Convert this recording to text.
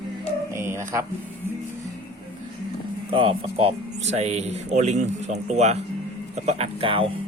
นี่นะครับ ก็ประกอบใส่โอลิง2ตัว แล้วก็อัดกาว